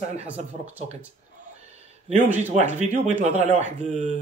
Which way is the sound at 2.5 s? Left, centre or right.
Right.